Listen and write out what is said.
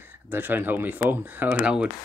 They try and hold my phone. How long would